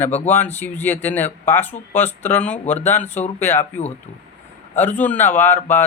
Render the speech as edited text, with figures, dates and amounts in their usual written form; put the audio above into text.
અને ભગવાન શિવજીએ તેને પાશુપસ્ત્રનું વરદાન સ્વરૂપે આપ્યું હતું. અર્જુનના વાર બાદ.